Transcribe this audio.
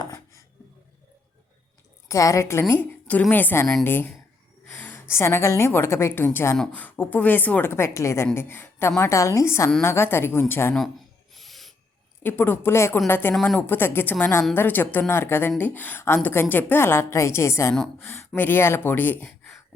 క్యారెట్లని తురిమేశానండి. శనగల్ని ఉడకబెట్టి ఉంచాను. ఉప్పు వేసి ఉడకబెట్టలేదండి. టమాటాలని సన్నగా తరిగి ఉంచాను. ఇప్పుడు ఉప్పు లేకుండా తినమని, ఉప్పు తగ్గించమని అందరూ చెప్తున్నారు కదండి, అందుకని చెప్పి అలా ట్రై చేశాను. మిరియాల పొడి.